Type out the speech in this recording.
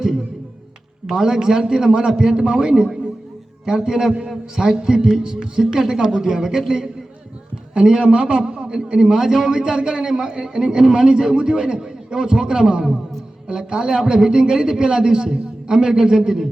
બાળક જ્યારથી એના માના પેટમાં હોય ને ત્યારથી એને 60થી 70% બુદ્ધિ આવે. કેટલી? અને એના મા બાપ, એની મા જેવો વિચાર કરે ને એની માની જેવી બુદ્ધિ હોય ને એવો છોકરામાં આવે. એટલે કાલે આપણે મિટિંગ કરી હતી પેલા દિવસે આંબેડકર જયંતિની.